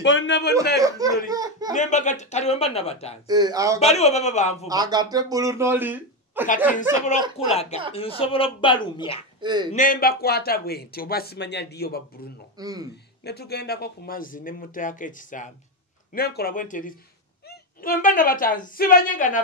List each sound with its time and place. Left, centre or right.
0.0 s a man's voice: left
0.7 s speech: centre
1.7 s speech: left
3.3 s speech: centre
3.8 s speech: left
4.6 s speech: centre
8.2 s speech: centre
9.4 s speech: centre
9.7 s speech: left
12.5 s speech: centre
13.2 s a woman's voice: left